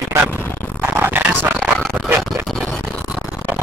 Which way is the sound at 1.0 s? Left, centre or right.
Right.